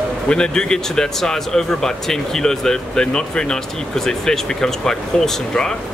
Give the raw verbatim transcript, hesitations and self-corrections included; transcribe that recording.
When they do get to that size, over about ten kilos, they're, they're not very nice to eat because their flesh becomes quite coarse and dry.